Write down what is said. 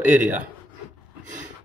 Area.